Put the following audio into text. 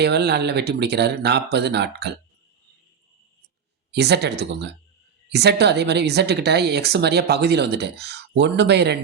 எவ்வளோ நாளில் வெட்டி முடிக்கிறாரு? 40 நாட்கள். இசட் எடுத்துக்கோங்க. இசட்டு அதே மாதிரி இசட்டுக்கிட்ட எக்ஸ் மாதிரியே பகுதியில் வந்துட்டு 1/2.